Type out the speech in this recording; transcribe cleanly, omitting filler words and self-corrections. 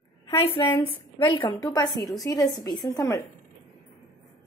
Hi friends, welcome to Pasi Rusi Recipes in Tamil.